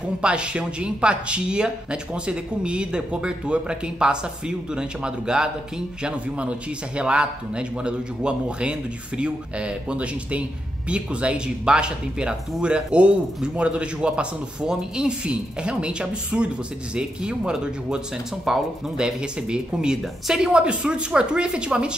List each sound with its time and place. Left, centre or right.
0.2 s speech: right